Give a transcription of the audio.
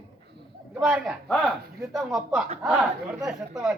இங்க பாருங்க, இதுதான் உங்க அப்பா. இவர்தான் செத்தவாதி.